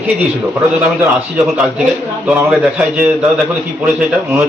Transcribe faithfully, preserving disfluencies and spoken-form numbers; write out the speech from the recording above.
রেখে দিয়েছিল। হঠাৎ যখন আমি যখন আসি যখন কাজ থেকে, তখন আমাকে দেখায় যে দাদা দেখো তো কী পড়েছে, এটা মনে হচ্ছে।